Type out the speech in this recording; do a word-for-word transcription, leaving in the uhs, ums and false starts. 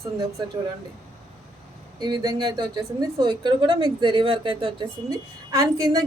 వస్తుంది. ఒకసారి చూడండి, ఈ విధంగా అయితే వచ్చేసింది. సో ఇక్కడ కూడా మీకు జరీ వర్క్ అయితే వచ్చేసింది. అండ్ కింద.